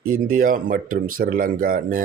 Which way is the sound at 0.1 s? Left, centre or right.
Right.